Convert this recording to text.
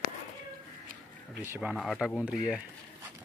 अभी शबाना आटा गूंद रही है।